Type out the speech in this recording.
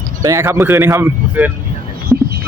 เป็นไงครับเมื่อคืนนี้ครับ เมื่อคืน